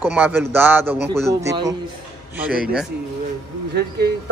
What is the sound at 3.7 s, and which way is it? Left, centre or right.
Speech, right.